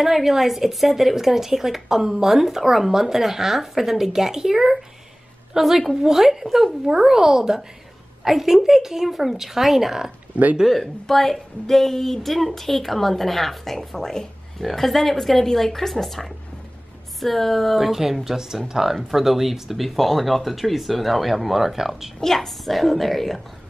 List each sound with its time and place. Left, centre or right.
0.0 s a woman's voice: centre
10.3 s speech: right
10.7 s a woman's voice: centre
22.2 s a woman's voice: centre